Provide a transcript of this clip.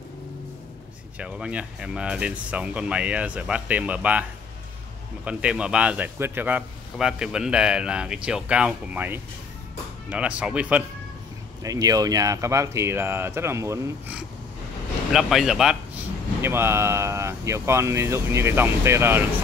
Xin chào các bác nhé, em lên sóng con máy rửa bát TM3. Một con TM3 giải quyết cho các bác cái vấn đề là cái chiều cao của máy nó là 60 phân. Đấy, nhiều nhà các bác thì là rất là muốn lắp máy rửa bát, nhưng mà nhiều con ví dụ như cái dòng TR.